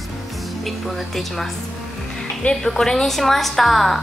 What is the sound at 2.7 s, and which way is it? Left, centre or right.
A woman's voice, centre.